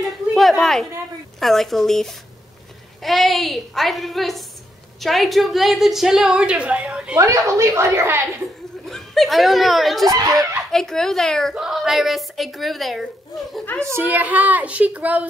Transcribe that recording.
What? Why? I like the leaf. Hey, I was trying to play the cello or the violin. Why do you have a leaf on your head? I don't know. It just grew. It grew there, Iris. It grew there. She grows.